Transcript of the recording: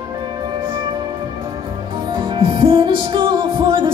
Finish school for the